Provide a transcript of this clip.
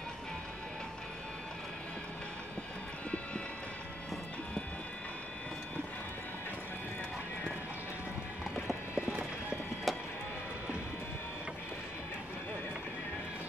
(no speech)